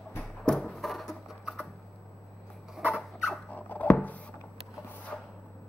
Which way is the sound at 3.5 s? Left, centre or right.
Left.